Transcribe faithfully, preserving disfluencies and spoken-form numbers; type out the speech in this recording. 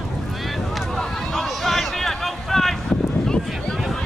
No size here, no size.